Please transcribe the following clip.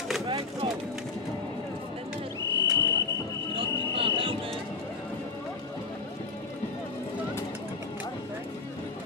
Środki dwa, hełmy.